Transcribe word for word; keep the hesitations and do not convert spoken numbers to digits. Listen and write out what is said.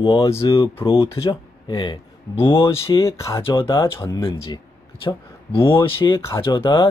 Was brought죠? 예. 무엇이 가져다 졌는지. 그쵸? 무엇이 가져다.